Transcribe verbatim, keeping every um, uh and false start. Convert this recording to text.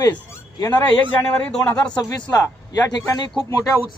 येणाऱ्या एक जानेवारी दोन हजार सव्वीसला या ठिकाणी खूप मोठ्या उत्साह.